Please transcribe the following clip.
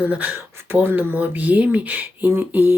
В повному об'ємі і.